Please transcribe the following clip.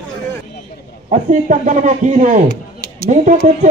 Asi tangal mo kire. Nitu.